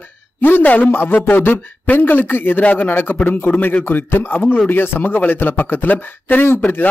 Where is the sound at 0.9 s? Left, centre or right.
Left.